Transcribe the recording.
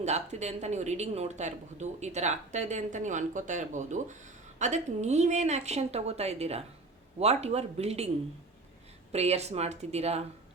ಆಗ್ತಿದೆ ಅಂತ ನೀವು ರೀಡಿಂಗ್ ನೋಡ್ತಾ ಇರಬಹುದು, ಈ ಥರ ಆಗ್ತಾ ಇದೆ ಅಂತ ನೀವು ಅನ್ಕೋತಾ ಇರಬಹುದು. ಅದಕ್ಕೆ ನೀವೇನು ಆ್ಯಕ್ಷನ್ ತಗೋತಾ ಇದ್ದೀರಾ? What you are building? Prayers ಮಾಡ್ತಿದ್ದೀರಾ?